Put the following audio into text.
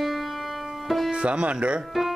Thumb under.